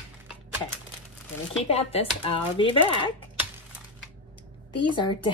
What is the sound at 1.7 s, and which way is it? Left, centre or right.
Speech, centre.